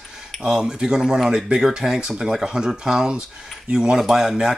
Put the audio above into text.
If you're going to run on a bigger tank, something like 100 pounds, you want to buy a